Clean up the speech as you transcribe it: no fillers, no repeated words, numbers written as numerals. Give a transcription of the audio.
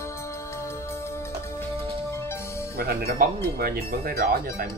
Màn hình này nó bóng nhưng mà nhìn vẫn thấy rõ nha, tại mình.